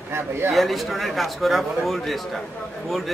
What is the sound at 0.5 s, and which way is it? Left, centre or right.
Speech, centre.